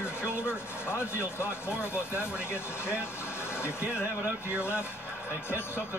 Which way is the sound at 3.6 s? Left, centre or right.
Left.